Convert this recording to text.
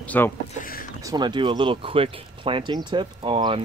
So I just want to do a little quick planting tip on